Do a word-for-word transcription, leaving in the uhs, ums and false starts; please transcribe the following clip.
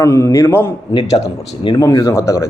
নির্মম নির্যাতন করছে, নির্মম নির্যাতন হত্যা করে।